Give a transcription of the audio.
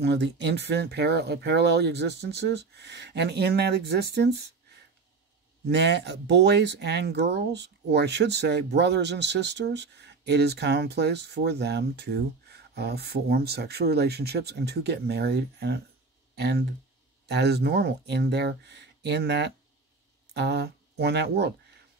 One of the infinite parallel existences. And in that existence, boys and girls, or I should say brothers and sisters, it is commonplace for them to form sexual relationships and to get married, and that is normal in that world.